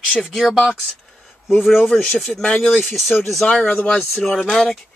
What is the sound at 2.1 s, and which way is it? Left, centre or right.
Speech, centre.